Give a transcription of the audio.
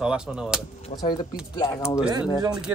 हवासमा नभएर। पछाडि त पिच ब्ल्याक आउँदो रहेछ।